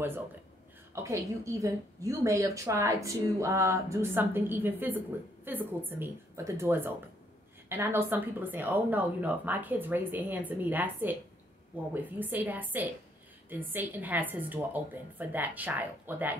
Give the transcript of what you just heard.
Is open. Okay, you may have tried to do something even physical to me, but the door is open. And I know some people are saying, oh no, you know, if my kids raise their hand to me, that's it. Well, if you say that's it, then Satan has his door open for that child or that